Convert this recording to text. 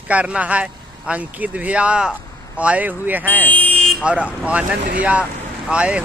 करना है। अंकित भैया आए हुए हैं और आनंद भैया आए।